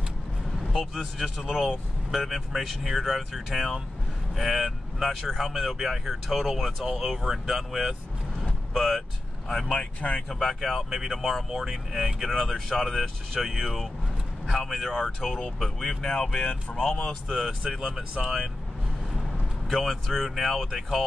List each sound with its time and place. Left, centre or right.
0.7 s speech: centre
5.8 s speech: centre
9.8 s speech: left
10.2 s speech: centre
12.4 s speech: centre
17.5 s speech: centre
19.7 s speech: centre